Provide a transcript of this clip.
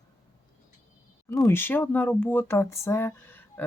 Ну і ще одна робота — це